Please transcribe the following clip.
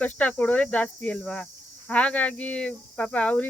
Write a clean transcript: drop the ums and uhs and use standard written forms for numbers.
ಕಷ್ಟ ಕೊಡೋದೇ ಜಾಸ್ತಿ ಅಲ್ವಾ? ಹಾಗಾಗಿ ಪಾಪ ಅವ್ರಿಗೆ.